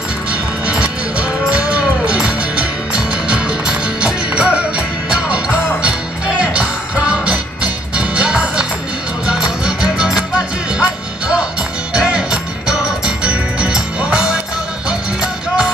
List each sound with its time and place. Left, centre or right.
0.3 s music: centre